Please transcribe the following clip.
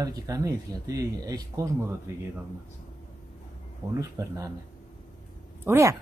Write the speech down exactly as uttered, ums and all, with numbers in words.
Και κανείς, γιατί έχει κόσμο εδώ τριγύρω μας. Πολλούς περνάνε. Ωραία.